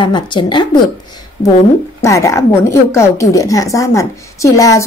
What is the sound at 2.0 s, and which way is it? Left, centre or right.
Speech, centre.